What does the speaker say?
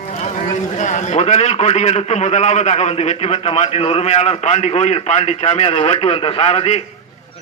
முதலில் கொடியெடுத்து முதலாவதாக வந்து வெற்றி பெற்ற மாட்டின் உரிமையாளர் பாண்டி கோயில் பாண்டிச்சாமி. அதை ஓட்டி வந்த சாரதி.